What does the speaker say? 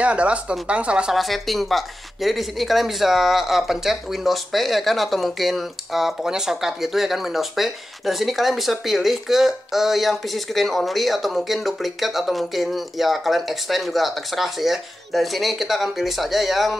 Adalah tentang salah-salah setting, Pak. Jadi di sini kalian bisa pencet Windows P ya kan, atau mungkin pokoknya shortcut gitu ya kan, Windows P. Dan sini kalian bisa pilih ke yang PC screen only atau mungkin duplicate atau mungkin ya kalian extend juga terserah sih ya. Dan sini kita akan pilih saja yang